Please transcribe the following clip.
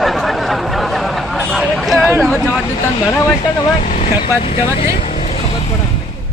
ખરેખર હવે જવા દે તને, મારા વાય હવે ઘર બાજુ જવા દે, ખબર પડે.